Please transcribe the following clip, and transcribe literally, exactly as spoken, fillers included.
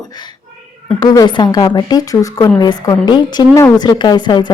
ఉప్పు వేసాం కాబట్టి చూసుకొని వేసుకోండి. చిన్న ఉసిరికాయ సైజ్.